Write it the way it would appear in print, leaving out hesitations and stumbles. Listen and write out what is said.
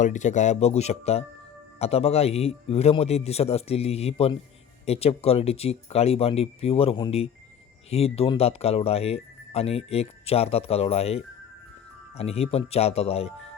क्वालिटीच्या गाया बघू शकता. आता बघा, ही व्हिडिओमध्ये दिसत असलेली ही पण HF क्वालिटीची काळी बांडी प्युअर हुंडी, ही दोन दात कालवड आहे आणि एक चार दात कालवड आहे आणि ही पण चार दात आहे.